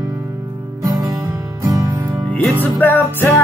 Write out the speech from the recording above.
It's about time.